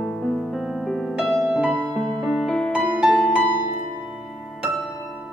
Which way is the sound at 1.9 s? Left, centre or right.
Centre.